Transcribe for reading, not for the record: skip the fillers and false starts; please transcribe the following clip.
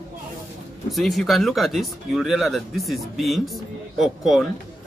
So if you can look at this, you'll realize that this is beans or corn.